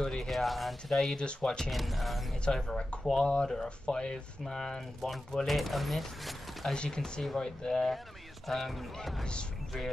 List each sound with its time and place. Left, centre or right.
0.0 s speech: centre
1.1 s speech: centre
1.6 s speech: centre
2.4 s speech: centre
6.7 s speech: centre
9.2 s speech: centre